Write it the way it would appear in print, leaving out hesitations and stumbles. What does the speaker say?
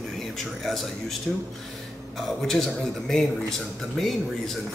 New Hampshire as I used to, which isn't really the main reason. The main reason